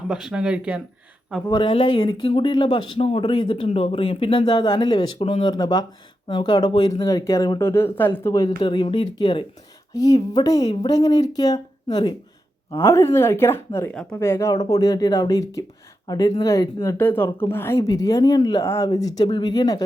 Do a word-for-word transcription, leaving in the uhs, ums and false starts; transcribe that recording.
ഭക്ഷണം കഴിക്കാൻ. അപ്പോൾ പറയും, അല്ല എനിക്കും കൂടിയുള്ള ഭക്ഷണം ഓർഡർ ചെയ്തിട്ടുണ്ടോ പറയും. പിന്നെന്താ താനല്ലേ വിശക്കണമെന്ന് പറഞ്ഞാൽ ബാ നമുക്ക് അവിടെ പോയിരുന്ന് കഴിക്കാൻ പറയും. ഒരു സ്ഥലത്ത് പോയിരുന്നിട്ട് പറയും ഇവിടെ ഇരിക്കുക പറയും. അയ്യ ഇവിടെ ഇവിടെ എങ്ങനെ ഇരിക്കുക എന്ന് പറയും. അവിടെ ഇരുന്ന് കഴിക്കടാ എന്ന് പറയും. അപ്പോൾ വേഗം അവിടെ പൊടി തട്ടിയിട്ട് അവിടെ ഇരിക്കും. അവിടെ ഇരുന്ന് കഴിഞ്ഞിട്ട് തുറക്കുമ്പോൾ ആ ഈ ബിരിയാണിയാണല്ലോ, ആ വെജിറ്റബിൾ ബിരിയാണിയാണ്.